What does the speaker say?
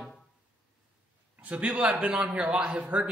So people that have been on here a lot have heard me.